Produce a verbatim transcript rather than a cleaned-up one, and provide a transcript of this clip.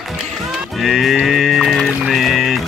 Ini.